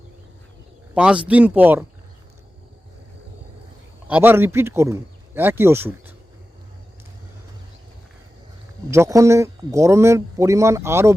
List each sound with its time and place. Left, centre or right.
0.9 s speech: centre
4.1 s speech: centre
8.9 s speech: centre